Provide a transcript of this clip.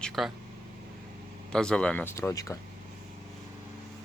Та зелена строчка.